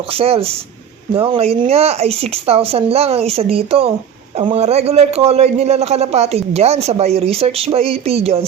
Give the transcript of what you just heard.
Cells. No, ngayon nga ay 6,000 lang ang isa dito. Ang mga regular colored nila na kalapati dyan sa Bioresearch by Pigeons.